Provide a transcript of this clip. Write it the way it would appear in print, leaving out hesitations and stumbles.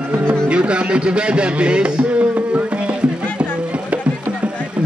You can motivate them, please.